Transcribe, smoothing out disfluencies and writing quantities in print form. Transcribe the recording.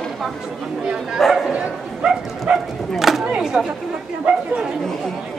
Niinkö?